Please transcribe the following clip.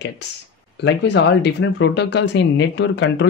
Likewise, all different protocols in network control.